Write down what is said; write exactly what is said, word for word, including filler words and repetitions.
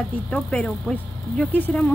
Ratito, pero pues yo quisiera.